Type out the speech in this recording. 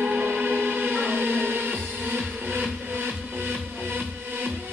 (no speech)